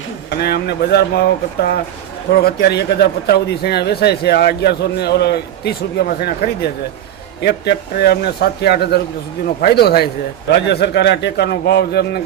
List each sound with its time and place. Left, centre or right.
0.3 s a man's voice: left
2.3 s a man's voice: left